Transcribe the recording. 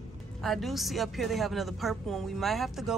I do see up here they have another purple one. We might have to go